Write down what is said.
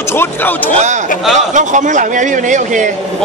ชุดเข้าชุด แล้วคอมข้างหลังไงพี่วันนี้โอเค